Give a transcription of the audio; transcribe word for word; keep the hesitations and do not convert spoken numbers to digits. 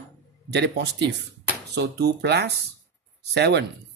Jadi positif. So two plus seven.